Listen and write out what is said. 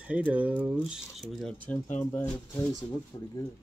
Potatoes. So we got a 10-pound bag of potatoes. They look pretty good.